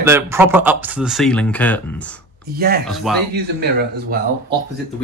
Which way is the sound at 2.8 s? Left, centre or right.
Centre.